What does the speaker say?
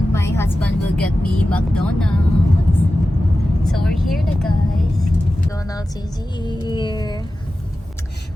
My husband will get me McDonald's. So we're here na, guys. McDonald's is here.